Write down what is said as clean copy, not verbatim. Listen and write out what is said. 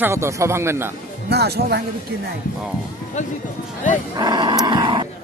কত? সব ভাঙবেন না? না, সব ভাঙে বিক্রি নাই। ও।